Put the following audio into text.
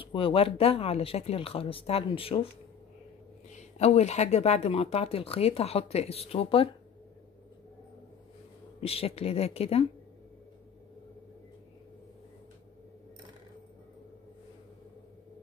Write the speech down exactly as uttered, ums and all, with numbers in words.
ووردة على شكل الخرز. تعالوا نشوف. أول حاجة بعد ما قطعت الخيط هحط stopper بالشكل ده كده.